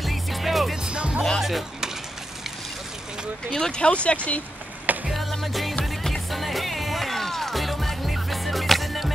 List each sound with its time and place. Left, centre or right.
0.0 s music: centre
0.8 s music: right
1.4 s music: centre
3.5 s speech: centre
4.9 s a sound: right
5.4 s music: centre